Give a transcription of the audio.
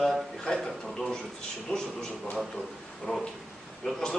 І хай так продовжується ще дуже-дуже багато років. І от, можливо,